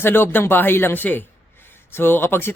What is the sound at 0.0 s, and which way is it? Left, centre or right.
A man's voice, left.